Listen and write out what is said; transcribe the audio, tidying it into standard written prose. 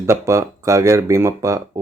Siddappa, Kager Bhimappa.